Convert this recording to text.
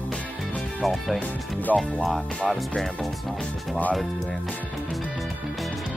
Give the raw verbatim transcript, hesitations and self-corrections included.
Golfing. We golf a lot, a lot of scrambles, a lot of two-hand scrambles.